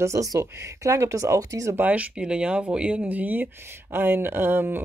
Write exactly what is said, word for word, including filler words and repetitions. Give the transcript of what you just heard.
Das ist so. Klar gibt es auch diese Beispiele, ja, wo irgendwie ein ähm,